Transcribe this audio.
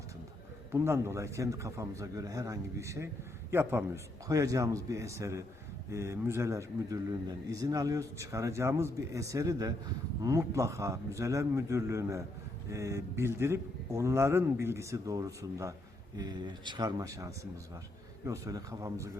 Altında. Bundan dolayı kendi kafamıza göre herhangi bir şey yapamıyoruz. Koyacağımız bir eseri Müzeler Müdürlüğü'nden izin alıyoruz. Çıkaracağımız bir eseri de mutlaka Müzeler Müdürlüğü'ne bildirip onların bilgisi doğrultusunda çıkarma şansımız var. Yoksa öyle kafamıza göre.